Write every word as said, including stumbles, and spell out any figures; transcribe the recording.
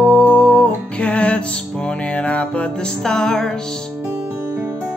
Rockets pointing up at the stars.